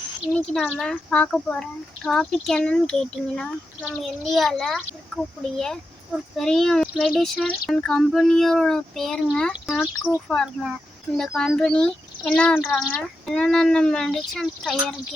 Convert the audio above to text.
இன்னைக்கு நாம் பார்க்க போகிற டாபிக் என்னன்னு கேட்டிங்கன்னா, நம்ம இந்தியாவில் இருக்கக்கூடிய ஒரு பெரிய மெடிசன் கம்பெனியோட பேருங்க நாட்கோ ஃபார்மா. இந்த கம்பெனி என்ன பண்ணுறாங்க, என்னென்ன மெடிசன் தயாரிக்கிறாங்க.